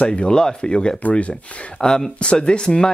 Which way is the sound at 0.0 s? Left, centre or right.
Left.